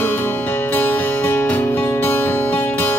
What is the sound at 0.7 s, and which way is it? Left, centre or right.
Music, left.